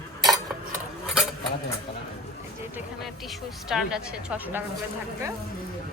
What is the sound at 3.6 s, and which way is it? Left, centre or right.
Speech, centre.